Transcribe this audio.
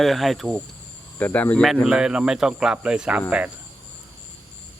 ให้ถูก แต่ได้ไม่เยอะ แม่นเลยเราไม่ต้องกลับเลย38